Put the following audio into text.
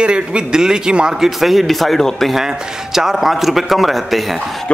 Rate भी दिल्ली की market से ही डिसाइड होते हैं, 4-5 रुपए कम रहते हैं।